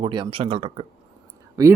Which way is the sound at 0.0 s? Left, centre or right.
Centre.